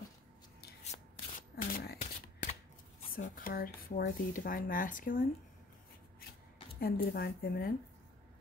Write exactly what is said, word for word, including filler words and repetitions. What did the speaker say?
All right, so a card for the Divine Masculine and the Divine Feminine.